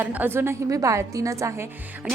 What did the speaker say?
कारण अजूनही मी बाळतीनच आहे आणि.